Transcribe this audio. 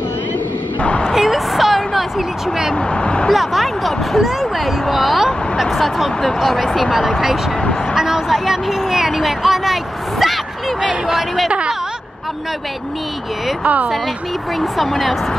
He was so nice. He literally went, love, I ain't got a clue where you are. Like, because I told the RAC my location. And I was like, yeah, I'm here, here. And he went, I know exactly where you are. And he went, but I'm nowhere near you. Oh. So let me bring someone else to